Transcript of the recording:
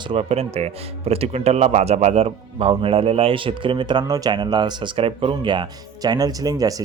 रुपयापर्यंत प्रति क्विंटलला बाजार भाव मिळालेला आहे. शेतकरी मित्रांनो, चॅनलला सबस्क्राईब करून घ्या. चॅनलची लिंक जास्तीत.